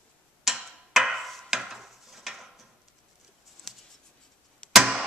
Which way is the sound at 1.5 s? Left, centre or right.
Centre.